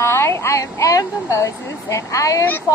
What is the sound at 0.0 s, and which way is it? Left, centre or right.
A woman's voice, left.